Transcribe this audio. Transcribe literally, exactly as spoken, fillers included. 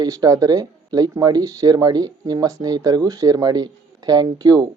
ಇಷ್ಟ ಆದರೆ ಲೈಕ್ ಮಾಡಿ, ಶೇರ್ ಮಾಡಿ, ನಿಮ್ಮ ಸ್ನೇಹಿತರಿಗೂ ಶೇರ್ ಮಾಡಿ. Thank you.